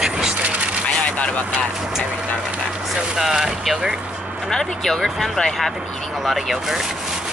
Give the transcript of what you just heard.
Actually, I know I thought about that. I already thought about that. So the yogurt. I'm not a big yogurt fan, but I have been eating a lot of yogurt.